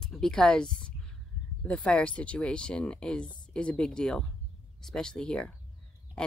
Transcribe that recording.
Because the fire situation is a big deal, especially here.